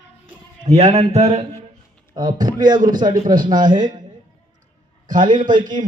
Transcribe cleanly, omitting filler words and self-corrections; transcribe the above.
यानंतर फुल या ग्रुपसाठी प्रश्न आहे. खालीलपैकी.